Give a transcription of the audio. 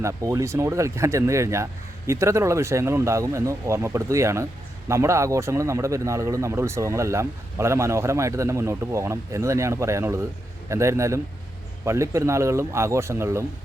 പോലീസിനോട് കളിക്കാൻ ചെന്ന് കഴിഞ്ഞാൽ ഇത്തരത്തിലുള്ള വിഷയങ്ങളുണ്ടാകും എന്ന് ഓർമ്മപ്പെടുത്തുകയാണ്. നമ്മുടെ ആഘോഷങ്ങളും നമ്മുടെ പെരുന്നാളുകളും നമ്മുടെ ഉത്സവങ്ങളെല്ലാം വളരെ മനോഹരമായിട്ട് തന്നെ മുന്നോട്ട് പോകണം എന്ന് തന്നെയാണ് പറയാനുള്ളത്. എന്തായിരുന്നാലും പള്ളിപ്പെരുന്നാളുകളിലും ആഘോഷങ്ങളിലും.